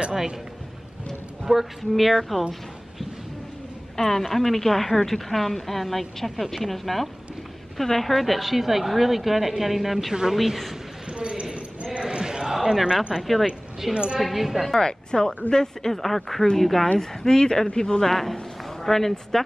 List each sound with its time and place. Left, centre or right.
1.4 s speech: centre
3.9 s a woman's voice: centre
4.2 s a woman's voice: centre
8.1 s a woman's voice: centre
11.1 s a sound: right
12.0 s chant: right
13.1 s speech: centre
13.9 s a woman's voice: right
14.2 s speech: centre
14.7 s speech: left
15.9 s a woman's voice: centre
17.0 s speech: centre
18.0 s speech: centre